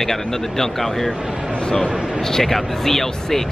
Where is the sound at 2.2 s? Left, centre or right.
Centre.